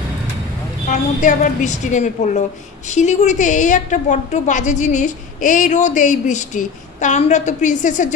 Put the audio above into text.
তার মধ্যে আবার বৃষ্টি নেমে পড়লো। শিলিগুড়িতে এই একটা বড্ড বাজে জিনিস, এই রোদ এই বৃষ্টি। তা আমরা তো প্রিন্সেসের।